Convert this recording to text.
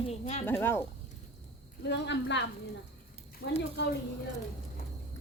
งาม ไม่เว้า เรื่องอำลำนี่นะเหมือนอยู่เกาหลีเลย